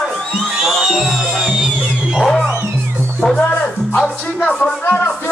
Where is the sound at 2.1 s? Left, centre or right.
Centre.